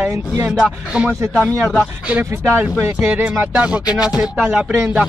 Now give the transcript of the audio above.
Entienda cómo es esta mierda. Querés freestyle, pues querés matar porque no aceptas la prenda.